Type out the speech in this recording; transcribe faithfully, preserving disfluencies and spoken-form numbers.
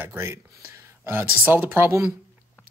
Great. Uh, to solve the problem,